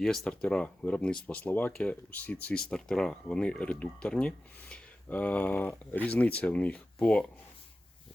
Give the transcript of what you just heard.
Є стартера виробництва Словакія. Всі ці стартера, вони редукторні. Різниця в них по